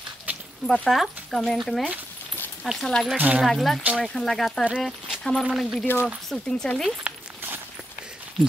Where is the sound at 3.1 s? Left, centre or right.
Right.